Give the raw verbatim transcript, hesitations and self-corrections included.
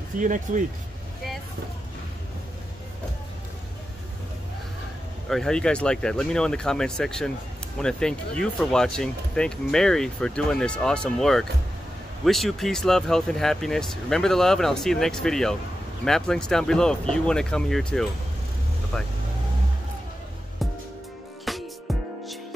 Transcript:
See you next week. Yes. All right, how you guys like that? Let me know in the comment section. I want to thank you for watching. Thank Mary for doing this awesome work. Wish you peace, love, health, and happiness. Remember the love, and I'll see you in the next video. Map links down below if you want to come here too. Bye-bye.